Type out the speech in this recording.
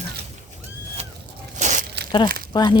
Tara, kuhanin.